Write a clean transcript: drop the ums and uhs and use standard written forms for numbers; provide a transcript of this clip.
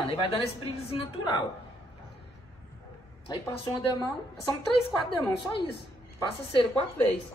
Aí vai dando esse brilhozinho natural. Aí passou uma demão, são 3, 4 demãos, só isso. Passa cera 4 vezes.